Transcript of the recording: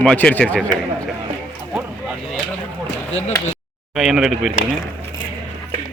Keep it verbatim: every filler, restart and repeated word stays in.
சரி சரி சரி சரிங்க சரி. என்ன ரேட்டுக்கு போயிருக்குதுங்க?